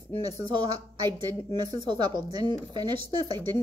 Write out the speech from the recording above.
Mrs. Holsopple didn't finish this. I didn't